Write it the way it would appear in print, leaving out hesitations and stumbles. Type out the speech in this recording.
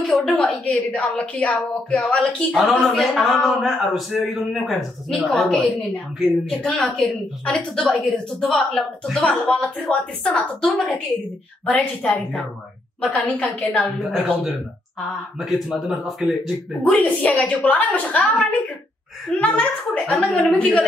Oo dhan waa iga erida. Alla kii aawo, kii aawo, alla kii kale ka fiicnaa. Anoo na aroosay iyadoo nin ku haysato. Ninka waa ka erinayna. Waan ka erinayna. Ka kalena waa ka erinay. Ani toddoba iga erida, toddoba waa tirsana, toddoba markaa ka erida bareeji taagantaa. Diyaar waaye. Markaa ninkan keenaa lagu Erkaa u dirina. Markay timaado marka afka le jig dheh. Guriga sii hagaajiyo kula anaga ma shaqaala ninka naga ku dhe annaga nimankii.